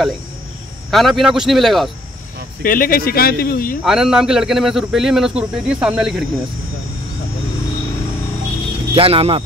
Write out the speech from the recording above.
निकालेंगे, खाना पीना कुछ नहीं मिलेगा उसको। पहले कई शिकायतें भी हुई है। आनंद नाम के लड़के ने मेरे से रुपए लिए, मैंने उसको रुपए दिए सामने वाली खिड़की में से। क्या नाम है?